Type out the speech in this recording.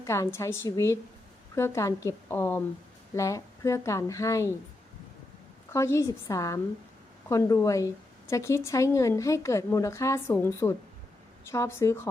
การใช้ชีวิต เพื่อการเก็บออม และเพื่อการให้ ข้อ 23 คนรวยจะคิดใช้เงินให้เกิดมูลค่าสูงสุด ชอบซื้อของ